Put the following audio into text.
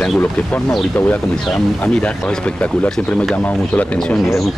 Triángulo que forma, ahorita voy a comenzar a mirar. Es espectacular, siempre me ha llamado mucho la atención. Mira, es un